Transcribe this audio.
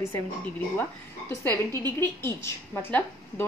70 degree हुआ, तो 70 degree each, मतलब।